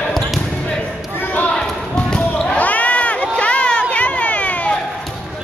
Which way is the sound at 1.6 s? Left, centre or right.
Centre.